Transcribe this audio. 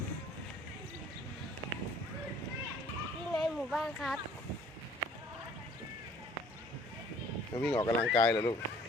ที่ในหมู่บ้านครับ วิ่งออกกำลังกายเหรอลูก?